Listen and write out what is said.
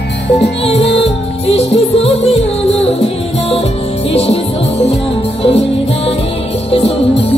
मेरा इश्क सूफियाना, मेरा इश्क सूफियाना, मेरा इश्क।